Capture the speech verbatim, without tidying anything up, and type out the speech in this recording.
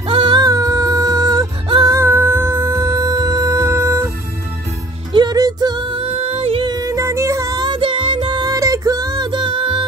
ああ、夜という名に派手なレコード。